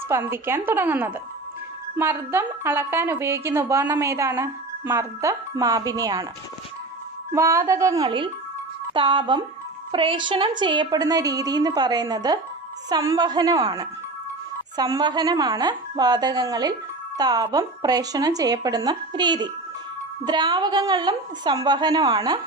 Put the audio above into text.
സ്പന്ദിക്കാൻ തുടങ്ങുന്നത്. മർദ്ദം അളക്കാൻ ഉപയോഗിക്കുന്ന ഉപകരണം ഏതാണ്? മർദ്ദമാപിനിയാണ്. വാതകങ്ങളിൽ താപം പ്രേഷണം ചെയ്യപ്പെടുന്ന രീതി എന്ന് പറയുന്നത് സംവഹനമാണ്. സംവഹനമാണ് വാതകങ്ങളിൽ താപം പ്രേഷണം ചെയ്യപ്പെടുന്ന രീതി. ദ്രാവകങ്ങളിലും സംവഹനമാണ്.